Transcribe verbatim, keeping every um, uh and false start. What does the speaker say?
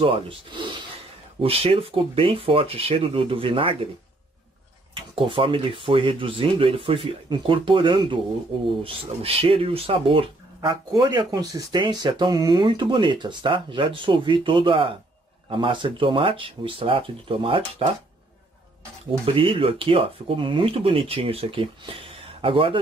Olhos. O cheiro ficou bem forte, o cheiro do, do vinagre. Conforme ele foi reduzindo, ele foi incorporando o, o, o cheiro e o sabor. A cor e a consistência estão muito bonitas, tá? Já dissolvi toda a, a massa de tomate, o extrato de tomate, tá? O brilho aqui, ó, ficou muito bonitinho isso aqui. Agora